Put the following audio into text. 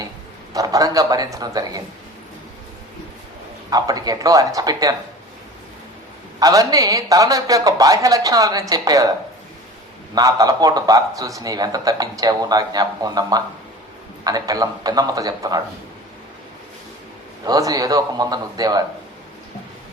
దుర్భరంగా భరించడం జరిగింది. అప్పటికెట్లో అణిచిపెట్టాను. అవన్నీ తలనొప్పి యొక్క బాహ్య లక్షణాలని చెప్పేవారు. నా తలపోటు బాధ చూసి నీవెంత తప్పించావు నా జ్ఞాపకం ఉందమ్మా అని పిన్నమ్మతో చెప్తున్నాడు. రోజు ఏదో ఒక ముందు నుద్దేవాడు.